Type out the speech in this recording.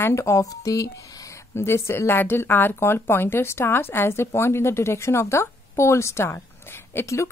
Of this ladle are called pointer stars as they point in the direction of the pole star. It looks